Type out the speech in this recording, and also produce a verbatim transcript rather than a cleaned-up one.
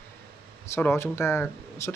Sau đó chúng ta xuất.